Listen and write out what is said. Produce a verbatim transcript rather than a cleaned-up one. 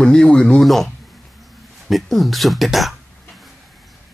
Nii wuyu nu non, mais un chef d'État.